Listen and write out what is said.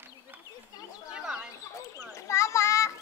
Mama.